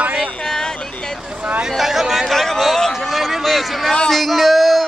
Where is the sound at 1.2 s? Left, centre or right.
Right.